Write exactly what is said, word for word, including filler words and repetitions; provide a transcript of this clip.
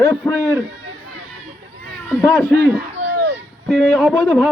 রেফারির বাঁশি, তিনি অবৈধভাবে।